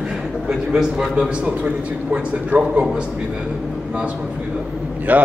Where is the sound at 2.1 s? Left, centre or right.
Centre.